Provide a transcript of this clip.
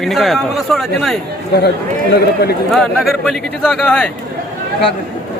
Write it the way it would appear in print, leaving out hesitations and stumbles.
काय आता? आम्हाला सोडायची नाही. नगरपालिका. हा, नगरपालिकेची जागा आहे.